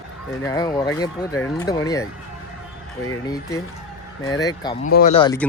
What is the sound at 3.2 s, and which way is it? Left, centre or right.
Speech, centre.